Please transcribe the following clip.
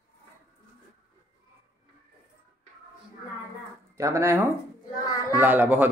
क्या बनाए हो? लाला। बहुत।